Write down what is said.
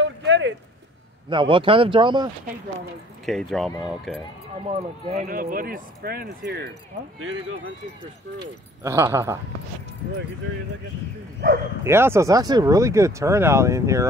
Don't get it. Now, what kind of drama? K-drama. K-drama, okay. I'm on a gang. I know, buddy's friend is here. Huh? They're going to go hunting for squirrels. Look, he's already looking at the tree. Yeah, so it's actually a really good turnout in here.